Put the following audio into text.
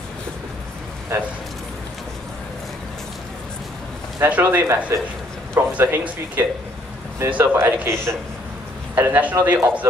Yes. National Day message from Mr. Heng Swee Keat, Minister for Education. At the National Day observance.